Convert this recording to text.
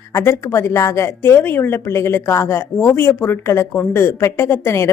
அதற்கு பதிலாக தேவையுள்ள பிள்ளைகளுக்காக ஓவிய பொருட்களை கொண்டு பெட்டகத்தை.